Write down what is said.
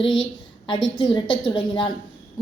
குதிரையை அடித்து விரட்டத் தொடங்கினான்.